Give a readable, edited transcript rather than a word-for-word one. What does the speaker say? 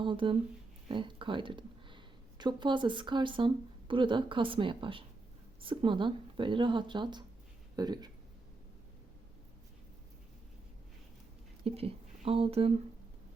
Aldım ve kaydırdım. Çok fazla sıkarsam burada kasma yapar. Sıkmadan böyle rahat rahat örüyorum. İpi aldım.